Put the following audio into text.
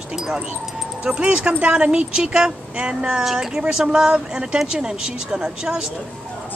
Doggy. So please come down and meet Chica and give her some love and attention, and she's gonna just